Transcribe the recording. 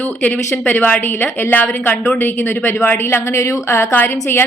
Television പരിപാടിയിൽ, എല്ലാവരും കണ്ടുകൊണ്ടിരിക്കുന്ന ഒരു പരിപാടിയിൽ അങ്ങനെ ഒരു കാര്യം ചെയ്യാൻ.